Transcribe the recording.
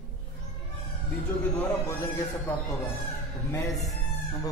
बीजों के द्वारा भोजन कैसे प्राप्त होगा? तो मेज। नंबर।